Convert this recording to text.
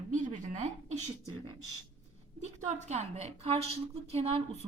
Birbirine eşittir demiş. Dikdörtgende karşılıklı kenar uzunluğu.